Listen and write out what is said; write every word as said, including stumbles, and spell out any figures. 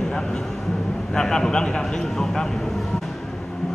ตั้มนี่ ตั้มตั้มหลูกตั้มนี่ตั้มหนึ่งตรงตั้มนี่ลูก